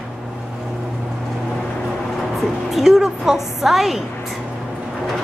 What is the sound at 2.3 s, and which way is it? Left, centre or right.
A woman's voice, centre.